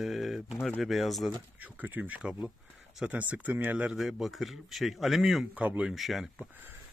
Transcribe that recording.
Bunlar bile beyazladı. Çok kötüymüş kablo. Zaten sıktığım yerlerde bakır şey alüminyum kabloymuş yani.